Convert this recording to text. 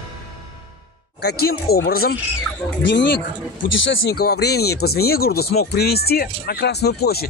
Каким образом дневник путешественника во времени по Звенигороду смог привести на Красную площадь?